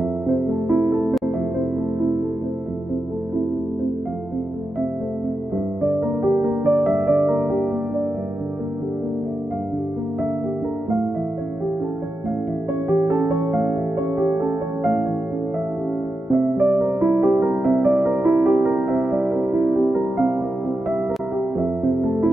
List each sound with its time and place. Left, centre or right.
0.7 s music: right
5.9 s music: right
12.8 s music: right
13.5 s music: centre
16.3 s music: right